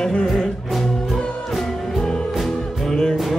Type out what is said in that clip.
Heard.